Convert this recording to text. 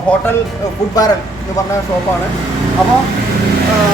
Hotel food barrel എന്ന് പറഞ്ഞ ഷോപ്പാണ്. അപ്പോൾ